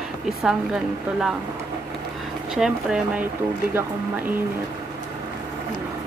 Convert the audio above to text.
Isang ganito lang. Siyempre, may tubig akong mainit.